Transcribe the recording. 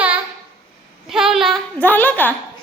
ठेवला. झालं का?